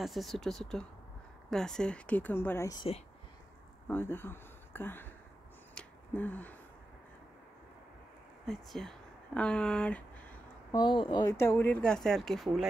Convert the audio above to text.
আছে ছোট ছোট গাছে কিউকাম্বার আইছে। ও দেখো, আচ্ছা, আর ও ওইটা উড়ির গাছে আর কি ফুল।